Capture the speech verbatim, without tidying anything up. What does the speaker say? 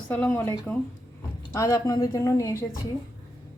আসসালামু আলাইকুম। আজ আপনাদের জন্য নিয়ে এসেছি।